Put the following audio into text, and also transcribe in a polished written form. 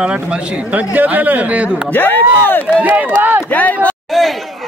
అలాంటి మనిషి లేదు. జై బాస్, జై బాస్, జై.